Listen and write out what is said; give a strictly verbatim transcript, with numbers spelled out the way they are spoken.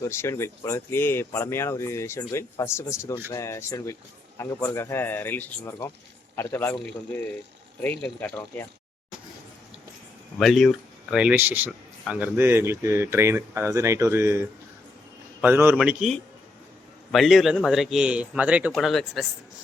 ஒரு சிவன் கோயில், உலகத்திலேயே பழமையான ஒரு சிவன் கோயில், ஃபஸ்ட்டு ஃபஸ்ட்டு தோன்றின சிவன் கோயில். அங்கே போகிறதுக்காக ரயில்வே ஸ்டேஷன் தான் இருக்கும். அடுத்த விளாக் உங்களுக்கு வந்து ட்ரெயின்லேருந்து காட்டுறோம். Okay, Valliyur railway station. அங்கேருந்து எங்களுக்கு ட்ரெயின், அதாவது நைட் ஒரு பதினோரு மணிக்கு வள்ளியூர்லேருந்து மதுரைக்கு, மதுரை டு புனலூர் எக்ஸ்பிரஸ்.